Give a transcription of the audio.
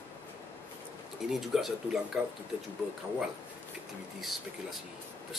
Ini juga satu langkah kita cuba kawal aktiviti spekulasi.